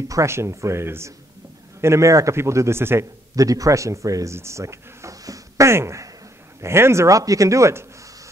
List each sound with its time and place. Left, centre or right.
0.1 s a man's voice: right
3.3 s a man's voice: right